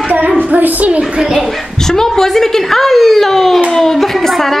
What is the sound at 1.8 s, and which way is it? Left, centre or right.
A woman's voice, centre.